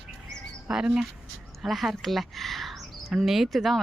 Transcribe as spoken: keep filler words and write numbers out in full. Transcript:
பாருங்க, அழகாக இருக்குல்ல? நேற்று தான்.